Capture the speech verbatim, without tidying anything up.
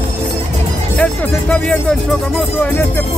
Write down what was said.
Esto se está viendo en Sogamoso en este punto.